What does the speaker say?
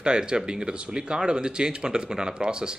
ஆயிருச்சு அப்படிங்கிறத சொல்லி கார்டை வந்து சேஞ்ச் பண்ணுறதுக்கு உண்டான ப்ராசஸ்.